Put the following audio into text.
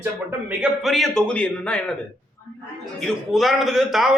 மிகப்பெரிய தொகுதி என்னன்னா என்னது? இது உதாரணத்துக்கு தாவர.